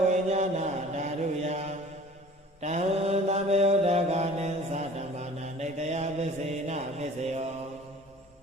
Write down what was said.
Viññāṇadhātuyā taṃsampayuttakānañca dhammānaṃ nissayapaccayena paccayo.